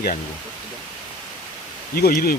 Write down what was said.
게 아니고. 이거 이름이.